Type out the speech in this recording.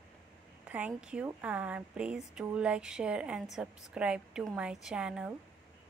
Thank you, and please do like, share and subscribe to my channel.